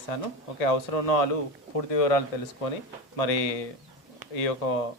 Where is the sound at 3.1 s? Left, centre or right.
Left.